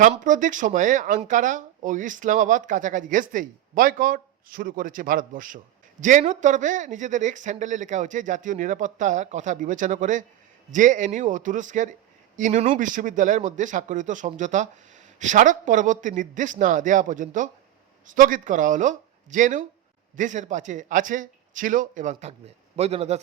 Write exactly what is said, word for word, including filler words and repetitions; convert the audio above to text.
সাম্প্রতিক সময়ে আঙ্কারা ও ইসলামাবাদ কাছাকাছি ঘেঁষতেই বয়কট শুরু করেছে ভারতবর্ষ। জেএনইউর তরফে নিজেদের এক্স হ্যান্ডেলে লেখা হয়েছে, জাতীয় নিরাপত্তার কথা বিবেচনা করে জেএনইউ ও তুরস্কের ইনোনু বিশ্ববিদ্যালয়ের মধ্যে স্বাক্ষরিত সমঝোতা স্মারক পরবর্তী নির্দেশ না দেওয়া পর্যন্ত স্থগিত করা হলো। জেএনইউ দেশের পাশে আছে, ছিল এবং থাকবে। বৈদ্যনাথ।